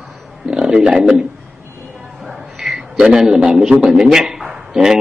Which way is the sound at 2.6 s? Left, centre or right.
Centre.